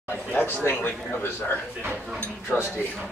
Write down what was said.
Next thing we have is our trusty